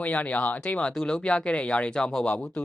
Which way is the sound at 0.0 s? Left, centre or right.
Left.